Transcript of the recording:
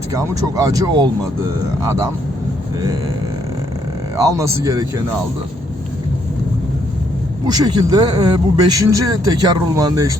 İntikamı çok acı olmadı. Adam alması gerekeni aldı. Bu şekilde bu 5. Teker rulmanı değiştirdim.